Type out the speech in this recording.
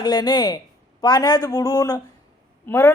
लागल्याने पाण्यात बुडून मरण.